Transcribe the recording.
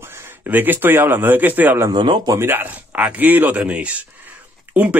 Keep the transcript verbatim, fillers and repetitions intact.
¿De qué estoy hablando? ¿De qué estoy hablando, no? Pues mirad, aquí lo tenéis. Un